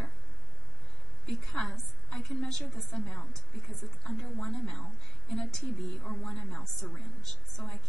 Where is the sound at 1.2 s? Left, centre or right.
Centre.